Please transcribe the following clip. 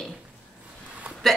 The